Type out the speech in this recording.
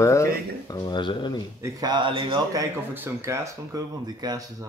Gekeken. Maar zo niet. Ik ga alleen wel kijken of ik zo'n kaas kan kopen, want die kaas is.